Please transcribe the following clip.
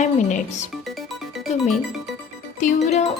Minutes. तुम्ही तीव्र.